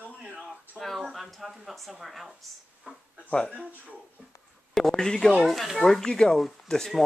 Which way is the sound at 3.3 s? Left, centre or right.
Centre.